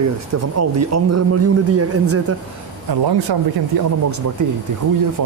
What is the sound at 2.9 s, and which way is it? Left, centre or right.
Speech, right.